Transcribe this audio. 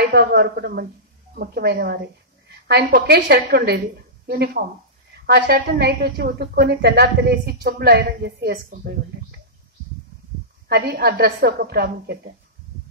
సాయిబాబా వారు కూడా ముఖ్యమైన వారే. ఆయనకు ఒకే షర్ట్ ఉండేది, యూనిఫామ్. ఆ షర్ట్ నైట్ వచ్చి ఉతుక్కొని తెల్లారి తెలిసి చెంబులు ఐరన్ చేసి వేసుకుని పోయి ఉండండి. అది ఆ డ్రెస్ ఒక ప్రాముఖ్యత.